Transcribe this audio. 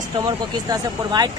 Customer को किस तरह से प्रोवाइड।